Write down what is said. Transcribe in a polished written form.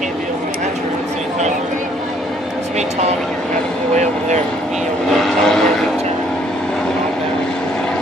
Can't be able to turn at the same time. It's me, Tom here, way over there, me over there, Tom over there, turn. Tom down.